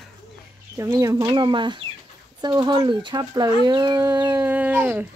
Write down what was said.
Cho mình nhầm mong nó mà sao họ lử chắp lời.